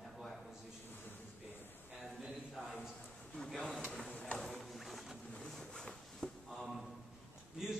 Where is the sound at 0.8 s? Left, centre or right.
Left.